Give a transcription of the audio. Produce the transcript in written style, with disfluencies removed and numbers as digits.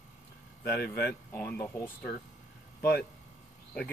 That event on the holster. But again,